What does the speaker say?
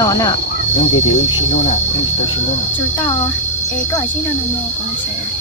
Nè. Nhưng thì xin luôn à, em tôi xin luôn à. Chú tao, ê có ở trên đó nó mua con sẽ.